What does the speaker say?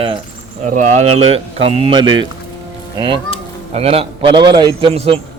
റാകള്, കമ്മല്, അങ്ങനെ പല പല ഐറ്റംസും.